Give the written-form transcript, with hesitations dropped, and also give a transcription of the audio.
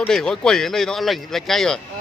Để gói quẩy ở đây nó lệch lệch ngay rồi.